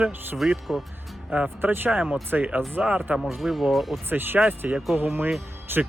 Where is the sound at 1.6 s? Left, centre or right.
Right.